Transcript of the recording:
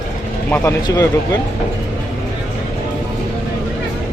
মাথা নিচু করে ঢুকবেন।